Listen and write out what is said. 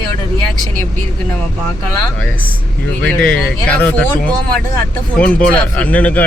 Reaction எப்படி இருக்குன்னு நம்ம பார்க்கலாம். எஸ், இப்போ போயிட்டு கதவை தட்டுவோம். போக மாட்டேங்குது அத்தை. ஃபோன் போல அண்ணனுக்கும்.